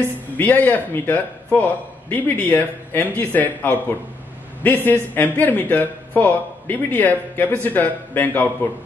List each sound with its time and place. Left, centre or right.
0.4 s a man's voice: left